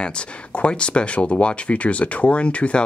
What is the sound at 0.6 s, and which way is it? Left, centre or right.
Speech, left.